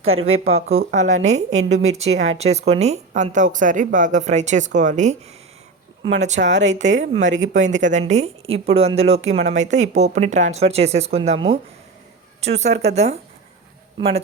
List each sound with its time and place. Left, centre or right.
0.0 s a woman's voice: right
6.1 s a woman's voice: right